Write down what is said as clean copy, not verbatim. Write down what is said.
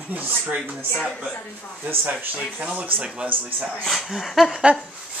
I need to straighten this up, but this actually kind of looks like Leslie's house.